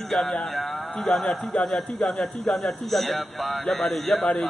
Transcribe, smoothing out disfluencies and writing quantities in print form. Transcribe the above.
ထိကမြထိကမြထိကမြထိကမြထိကမြထိကမြရပ်ပါတယ်ရပ်ပါတယ်။